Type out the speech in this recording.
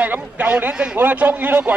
咁舊年政府咧，終於都跪。